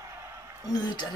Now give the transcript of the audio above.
Nu.